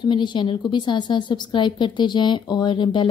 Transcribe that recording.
तो मेरे चैनल को भी साथ साथ सब्सक्राइब करते जाएं और बेल।